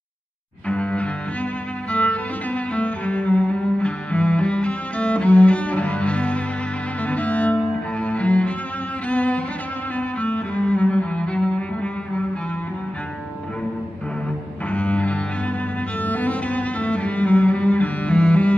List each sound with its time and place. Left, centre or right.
0.7 s music: left
9.9 s cello: left
14.7 s cello: left